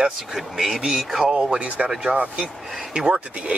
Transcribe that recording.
Guess you could maybe call what he's got a job. He worked at the